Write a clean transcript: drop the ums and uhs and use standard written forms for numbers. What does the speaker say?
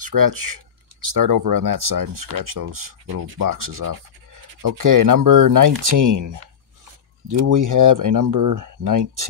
Start over on that side and scratch those little boxes off. Okay, number 19. Do we have a number 19?